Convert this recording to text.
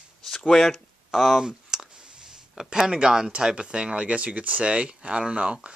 square, a pentagon type of thing, I guess you could say. I don't know.